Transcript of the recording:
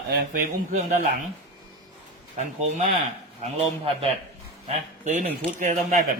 เฟรมอุ้มเครื่องด้านหลัง กันโครงหน้าถังลมถาดแบตนะซื้อหนึ่งชุดก็ต้องได้แบบ